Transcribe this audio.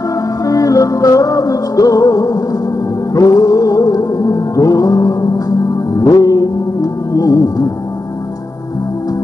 Feeling love is gone, gone, gone, whoa, whoa.